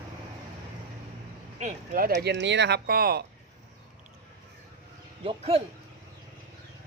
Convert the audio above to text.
แล้วเดี๋ยวเย็นนี้นะครับก็ ยกขึ้น